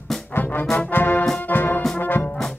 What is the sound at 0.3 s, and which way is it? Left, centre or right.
Trombone, left.